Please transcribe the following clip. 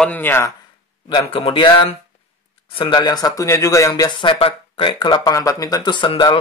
On-nya. Dan kemudian sendal yang satunya juga yang biasa saya pakai ke lapangan badminton itu sendal.